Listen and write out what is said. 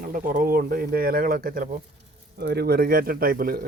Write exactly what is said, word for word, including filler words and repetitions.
കുറവ് കൊണ്ട് ഇതിന്റെ ഇലകളൊക്കെ ചിലപ്പോൾ ഒരു വെറുഗേറ്റഡ് ടൈപ്പിൽ.